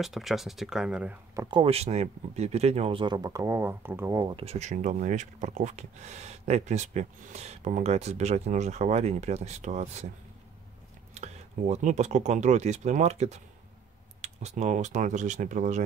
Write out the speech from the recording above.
В частности, камеры парковочные, переднего обзора, бокового, кругового. То есть очень удобная вещь при парковке. Да и, в принципе, помогает избежать ненужных аварий и неприятных ситуаций. Вот. Ну, поскольку Android есть Play Market, устанавливать различные приложения.